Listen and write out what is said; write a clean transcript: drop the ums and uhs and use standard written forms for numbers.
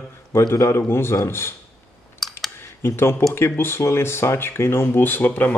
Vai durar alguns anos. Então, por que bússola lensática e não bússola para